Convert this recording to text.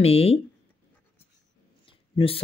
Nous.